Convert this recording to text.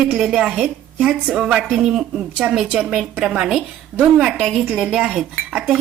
घेतलेले आहेत. ह्याच वाटीनीच्या मेजरमेंटप्रमाणे 2 वाट्या घेतलेल्या आहेत. आता.